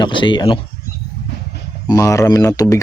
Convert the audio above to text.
Kasi ano, marami ng tubig.